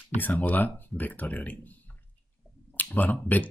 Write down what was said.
Izango da bektore hori. Bueno.